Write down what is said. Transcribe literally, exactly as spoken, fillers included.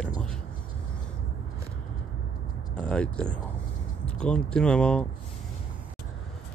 Tenemos. Ahí tenemos. Continuemos.